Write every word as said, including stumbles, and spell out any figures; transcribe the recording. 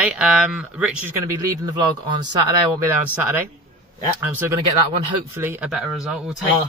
Um, Rich is going to be leading the vlog on Saturday. I won't be there on Saturday. Yeah. I'm still going to get that one. Hopefully a better result. We'll take. Uh,